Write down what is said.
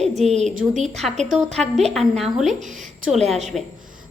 যে যদি থাকে তো থাকবে, আর না হলে চলে আসবে।